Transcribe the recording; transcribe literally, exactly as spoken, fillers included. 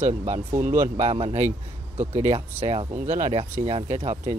Bản full luôn, ba màn hình cực kỳ đẹp, xe cũng rất là đẹp, xi nhan kết hợp trên.